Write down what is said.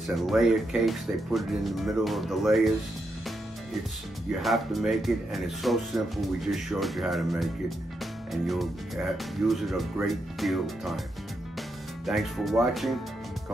And layer cakes, they put it in the middle of the layers. You have to make it, and it's so simple. We just showed you how to make it, and you'll use it a great deal of time. Thanks for watching.